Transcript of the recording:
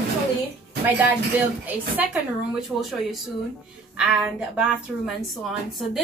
Actually, my dad built a second room, which we'll show you soon, and a bathroom and so on. So